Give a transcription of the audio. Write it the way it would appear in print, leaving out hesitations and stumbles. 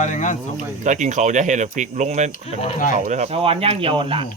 ถ้ากินเขาจะเห็นแบบพริกลงในเขาด้วยครับ สวรรค์อย่างเดียวล่ะ